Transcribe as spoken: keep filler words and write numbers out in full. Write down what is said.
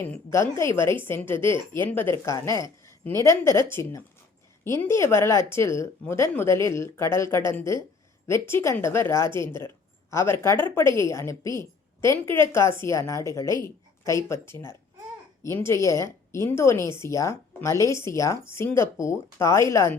கங்கை வரை சென்றது என்பதற்கான நிரந்தர சின்னம். இந்திய வரலாற்றில் முதன் முதலில் கடல் கடந்து வெற்றி கண்டவர் ராஜேந்திரர். அவர் கடற்படையை அனுப்பி தென்கிழக்காசியா நாடுகளை கைப்பற்றினார். இன்றைய இந்தோனேசியா, மலேசியா, சிங்கப்பூர், தாய்லாந்து.